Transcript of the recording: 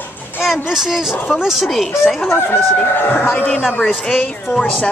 And this is Felicity. Say hello, Felicity. Her ID number is A47.